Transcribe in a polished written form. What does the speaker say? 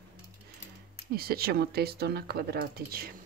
Isečemo testo na kvadratić.